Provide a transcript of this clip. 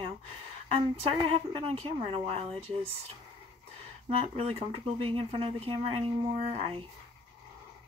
I'm sorry I haven't been on camera in a while. I'm not really comfortable being in front of the camera anymore. I